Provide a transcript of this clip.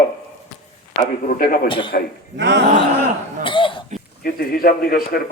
আমি কোনো টাকা পয়সা খাই, কিন্তু হিসাব নিকাশ করে।